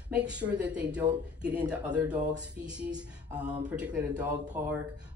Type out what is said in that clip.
Make sure that they don't get into other dogs' feces, particularly at a dog park.